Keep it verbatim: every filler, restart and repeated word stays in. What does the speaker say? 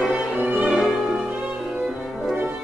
(no speech)